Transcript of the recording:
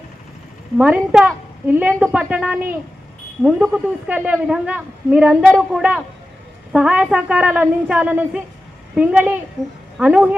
మరింత ఇల్లెందు పట్టణాన్ని ముందుకు తీసుకెళ్లే విధంగా మీరందరూ కూడా సహాయ సహకారాలు అందించాలనేసి పింగళి అనూహ్య.